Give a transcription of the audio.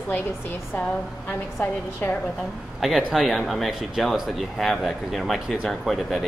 Legacy, so I'm excited to share it with them. I gotta tell you, I'm actually jealous that you have that because, you know, my kids aren't quite at that